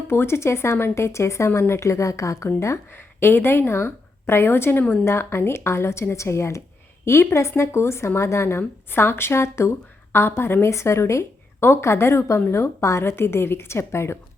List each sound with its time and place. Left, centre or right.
0.1 s a woman's voice: left
3.2 s a woman's voice: left
7.0 s speech: left